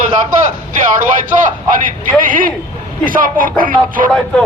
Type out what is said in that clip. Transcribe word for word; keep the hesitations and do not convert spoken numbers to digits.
जातं ते अडवायचं आणि तेही इसापूर धरणात सोडायचं.